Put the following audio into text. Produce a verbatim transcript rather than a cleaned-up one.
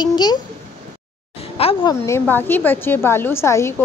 अब हमने बाकी बचे बालूशाही को।